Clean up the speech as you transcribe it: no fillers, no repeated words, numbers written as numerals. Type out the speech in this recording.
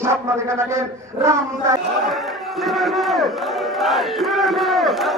স্বপ্ন দেখে থাকেন রাম।